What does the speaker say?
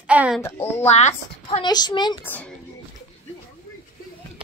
And last punishment.